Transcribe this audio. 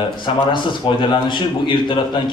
Samarasiz foydalanishi bu ertalabdan.